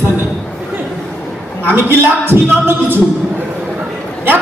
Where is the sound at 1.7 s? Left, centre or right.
Right.